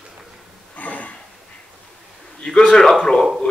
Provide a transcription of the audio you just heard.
이것을 앞으로.